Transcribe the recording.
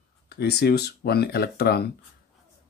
Receives one electron.